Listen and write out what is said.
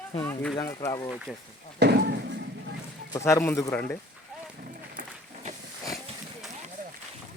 ఈ విధంగా క్రాప్ వచ్చేస్తుంది. ఒకసారి ముందుకు రండి.